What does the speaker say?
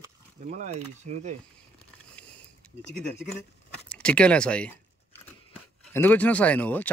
Chicken Sai, ఎందుకు వచ్చినావు సాయి నువ్వు?